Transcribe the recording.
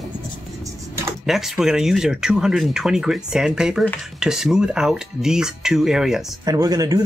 Next, we're going to use our 220 grit sandpaper to smooth out these two areas. And we're going to do